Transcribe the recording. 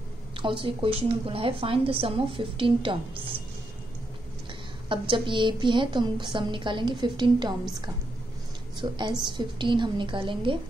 Also question में बोला है find the sum of 15 terms. अब जब ये भी है तो हम सम निकालेंगे 15 टर्म्स का। सो S15 हम निकालेंगे।